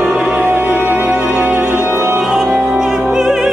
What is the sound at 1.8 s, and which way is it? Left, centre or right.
Music, right.